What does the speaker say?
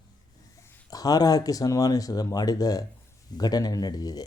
ಹಾರ ಹಾಕಿ ಸನ್ಮಾನಿಸಿದ ಮಾಡಿದ ಘಟನೆ ನಡೆದಿದೆ.